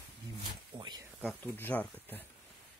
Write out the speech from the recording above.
Ой, как тут жарко-то.